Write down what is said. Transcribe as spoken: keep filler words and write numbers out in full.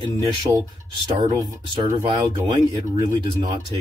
initial starter, starter vial going, it really does not take